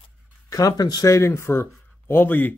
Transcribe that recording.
Compensating for all the